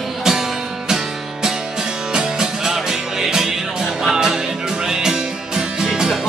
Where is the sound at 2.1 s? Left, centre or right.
Centre.